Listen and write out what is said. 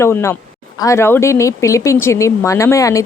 ఉన్నాం. ఆ రౌడీని పిలిపించింది మనమే అని.